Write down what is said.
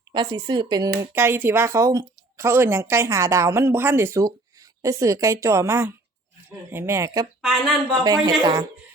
ว่าสิซื้อเป็นไก่ที่ว่าเขาเอิ้นหยังไก่หาดาวมันบ่ทันได้สุกได้ซื้อไก่จ่อมา ให้แม่กับ ป่านั่นบอก แบ่งให้ตา